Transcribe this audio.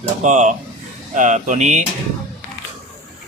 แล้วก็ ตัวนี้